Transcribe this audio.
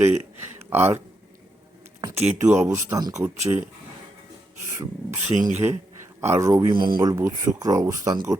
আর কেতু অবস্থান করছে সিংহে, আর রবি, মঙ্গল, বুধ, শুক্র অবস্থান করছে।